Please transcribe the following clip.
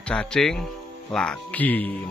Cacing lagi.